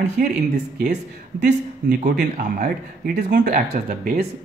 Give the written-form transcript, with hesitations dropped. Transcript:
And here in this case, this nicotinamide, it is going to act as the base.